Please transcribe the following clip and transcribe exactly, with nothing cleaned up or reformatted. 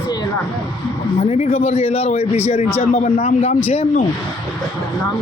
મને બી ખબર છે એલઆર હોય, પીસીઆર ઇન્ચાર્જમાં, પણ નામ ગામ છે એમનું? નામ.